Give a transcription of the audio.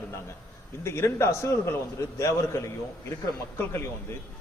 இருந்தாங்க. இந்த இரண்டு அசுரர்களை வந்துட்டு தேவர்களையும் இருக்கிற மக்கள்களையும் வந்து